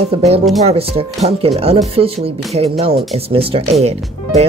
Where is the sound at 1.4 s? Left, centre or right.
Right.